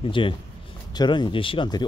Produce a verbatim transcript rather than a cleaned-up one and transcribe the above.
이제 저런 이제 시간들이.